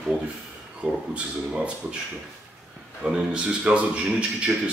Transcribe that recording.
Пловдив, хора, които се занимават с пътища. А не се изказват женички 4.